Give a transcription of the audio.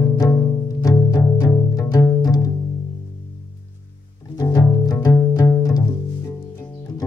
(no speech)